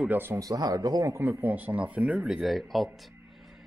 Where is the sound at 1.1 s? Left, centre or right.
Right; by 2.2 s centre.